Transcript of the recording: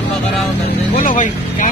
बोलो भाई।